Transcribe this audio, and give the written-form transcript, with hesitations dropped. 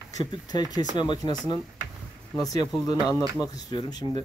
Köpük tel kesme makinesinin nasıl yapıldığını anlatmak istiyorum. Şimdi.